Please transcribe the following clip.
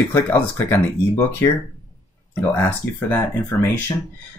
I'll just click on the ebook here. It'll ask you for that information.